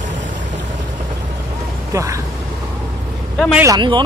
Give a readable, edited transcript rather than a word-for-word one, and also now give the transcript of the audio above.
Cái máy lạnh của